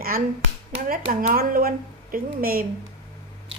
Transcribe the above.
Ăn nó rất là ngon luôn, trứng mềm.